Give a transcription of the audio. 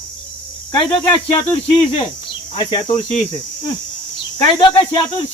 કહી દો કે આ શેતુર સિંહ છે. આ શેતુર સિંહ છે. કહી દો કે શેતુર.